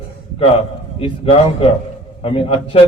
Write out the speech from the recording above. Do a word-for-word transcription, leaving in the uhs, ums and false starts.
का, इस गांव का हमें अच्छा।